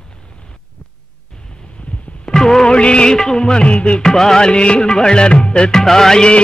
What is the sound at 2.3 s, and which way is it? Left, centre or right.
Music, centre.